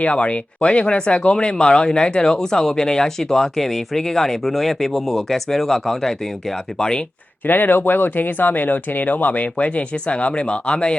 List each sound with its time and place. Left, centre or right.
0.0 s speech: left
7.4 s speech: left